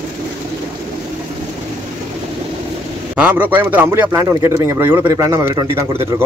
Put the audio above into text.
Bro, Coimbatore அம்புலியா plant ஒன்று கேட்டிருப்பீங்க bro. இவ்வளோ பெரிய பிளான் நம்ம வெறும் 20 தான் கொடுத்துட்டு இருக்கோம்.